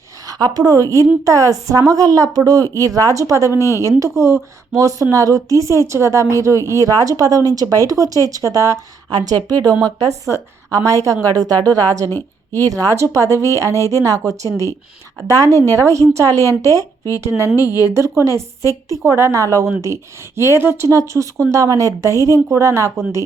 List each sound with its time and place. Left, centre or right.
0.3 s a woman's voice: right
9.0 s a woman's voice: right
9.8 s a woman's voice: right
17.5 s a woman's voice: left
17.8 s a woman's voice: right